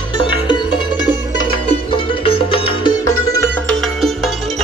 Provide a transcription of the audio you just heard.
(no speech)